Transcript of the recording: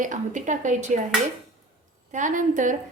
आहुती टाकायची आहे. त्यानंतर.